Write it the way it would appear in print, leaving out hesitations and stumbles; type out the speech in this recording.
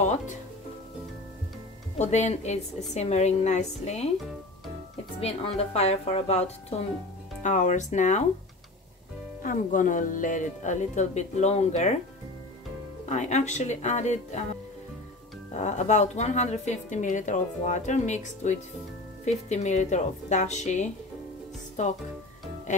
Pot. Oden is simmering nicely. It's been on the fire for about 2 hours now. I'm gonna let it a little bit longer. I actually added about 150 milliliter of water mixed with 50 milliliter of dashi stock.